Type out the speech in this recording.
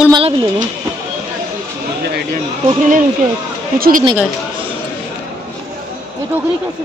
फूल माला भी ले लूँ? मुझे आइडिया नहीं। टोकरी ले लूँ क्या? पूछूँ कितने का है ये टोकरी? कैसे?